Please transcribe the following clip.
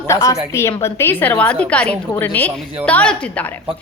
ಆಸ್ತಿ ಎಂಬಂತೆ ಸರ್ವಾಧಿಕಾರಿ ಧೋರಣೆ ತಾಳುತ್ತಿದ್ದಾರೆ.